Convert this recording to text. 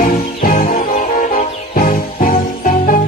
(no speech)